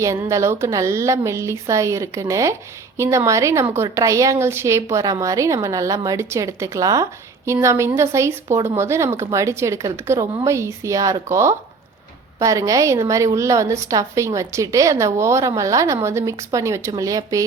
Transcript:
எந்த அளவுக்கு நல்லா மெல்லிசாக இருக்குன்னு. இந்த மாதிரி நமக்கு ஒரு ட்ரையாங்கிள் ஷேப் வர மாதிரி நம்ம நல்லா மடித்து எடுத்துக்கலாம். நம்ம இந்த சைஸ் போடும்போது நமக்கு மடித்து எடுக்கிறதுக்கு ரொம்ப ஈஸியாக இருக்கும். பாருங்கள், இந்த மாதிரி உள்ளே வந்து ஸ்டஃபிங் வச்சுட்டு அந்த ஓரமெல்லாம் நம்ம வந்து மிக்ஸ் பண்ணி வச்சோம் இல்லையா?